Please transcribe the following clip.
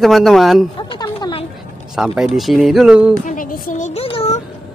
Teman-teman. Oke teman-teman. Sampai di sini dulu. Sampai di sini dulu.